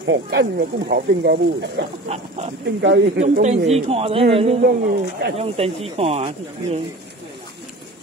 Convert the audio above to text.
吼，干你讲头顶到尾，顶到用电视看的，用电视看。